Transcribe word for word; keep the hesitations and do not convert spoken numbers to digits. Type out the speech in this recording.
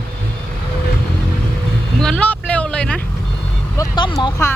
เหมือนรอบเร็วเลยนะ รถต้มหมอความ